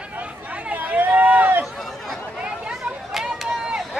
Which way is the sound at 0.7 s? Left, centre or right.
Right.